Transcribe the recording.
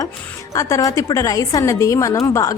ఆ తర్వాత ఇప్పుడు రైస్ అన్నది మనం బాగా